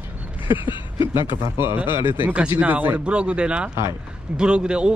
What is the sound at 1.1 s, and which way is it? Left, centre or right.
Speech, right.